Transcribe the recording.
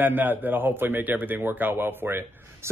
And that'll hopefully make everything work out well for you.